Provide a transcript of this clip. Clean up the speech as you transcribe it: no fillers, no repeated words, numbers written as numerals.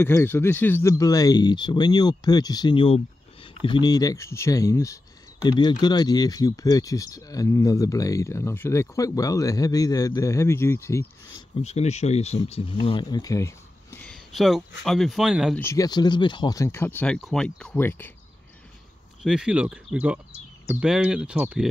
Okay, so this is the blade. So when you're purchasing your, if you need extra chains, it'd be a good idea if you purchased another blade. And I'll show they're quite well, they're heavy, they're heavy duty. I'm just going to show you something. Right, okay. So I've been finding out that she gets a little bit hot and cuts out quite quick. So if you look, we've got a bearing at the top here.